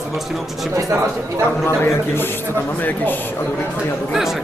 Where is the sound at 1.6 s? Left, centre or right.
Left.